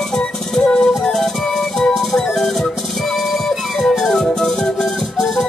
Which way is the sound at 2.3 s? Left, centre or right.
Centre.